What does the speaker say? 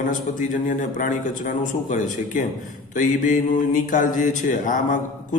વનસ્પતિજન્ય અને પ્રાણી કચરાનું શું કરે છે, કેમ? તો એ બેનું નિકાલ જે છે આમાં.